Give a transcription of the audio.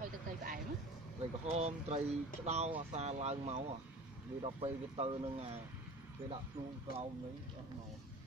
ហើយទឹកត្រីផ្អែម ត្រីក្រហមត្រីឆ្ដោអាសាឡើងមកវាដល់ពេលវាទៅនឹងអាគេដាក់ភ្នូក្រោមនេះអត់មក។